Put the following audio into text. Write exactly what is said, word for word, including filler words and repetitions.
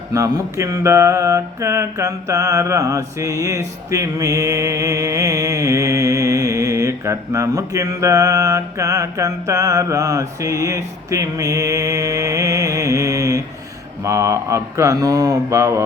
కట్నము కింద అక్క కంత రాసి ఇస్తిమి, కట్నము కింద అక్క కంత రాసి ఇస్తిమి, మా అక్కను బావ.